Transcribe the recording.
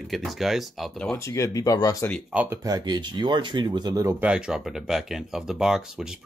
Get these guys out the box. Now, once you get Bebop Rocksteady out the package, you are treated with a little backdrop at the back end of the box, which is